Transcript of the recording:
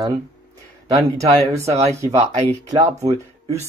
Dann Italien, Österreich, hier war eigentlich klar, obwohl